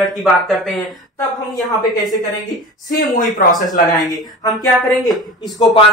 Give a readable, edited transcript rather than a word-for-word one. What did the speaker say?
की बात करते हैं, तब हम यहाँ पे कैसे करेंगे, सेम वही प्रोसेस लगाएंगे। हम क्या करेंगे, इसको